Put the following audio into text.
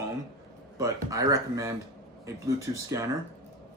But I recommend a Bluetooth scanner.